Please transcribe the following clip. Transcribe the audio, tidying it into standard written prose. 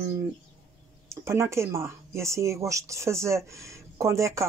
Para não queimar. E assim eu gosto de fazer quando é cá.